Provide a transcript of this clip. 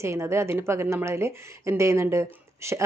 ചെയ്യുന്നത്. അതിന് പകരം നമ്മളതിൽ എന്ത് ചെയ്യുന്നുണ്ട്?